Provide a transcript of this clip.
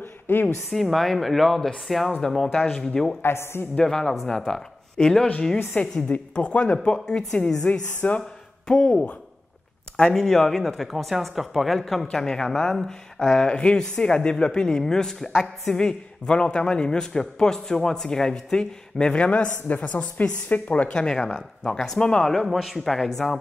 et aussi même lors de séances de montage vidéo assis devant l'ordinateur. Et là, j'ai eu cette idée. Pourquoi ne pas utiliser ça pour améliorer notre conscience corporelle comme caméraman, réussir à développer les muscles, activer volontairement les muscles posturaux antigravité, mais vraiment de façon spécifique pour le caméraman. Donc, à ce moment-là, moi, je suis par exemple